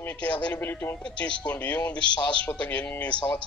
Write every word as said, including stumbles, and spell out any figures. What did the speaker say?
మీకు అవైలబిలిటీ ఉంటే తీసుకోండి. ఏముంది, శాశ్వతంగా ఎన్ని సంవత్సరాలు.